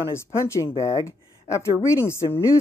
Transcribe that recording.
On his punching bag after reading some news.